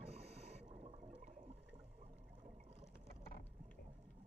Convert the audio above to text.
(no speech)